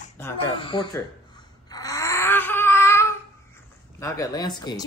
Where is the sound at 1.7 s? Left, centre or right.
Centre.